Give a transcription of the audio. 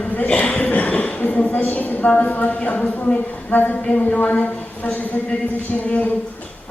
Позичити 86,2% або в сумі 23 мільйони 163 тисячі гривень.